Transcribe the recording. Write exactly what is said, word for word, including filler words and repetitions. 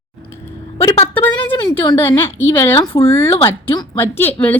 ഒരു പത്ത് പതിനഞ്ച് മിനിറ്റ് കൊണ്ട് തന്നെ ഈ വെള്ളം ഫുള്ള് വറ്റും. വറ്റി വെളി.